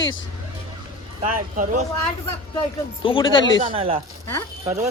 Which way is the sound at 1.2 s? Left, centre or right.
Right.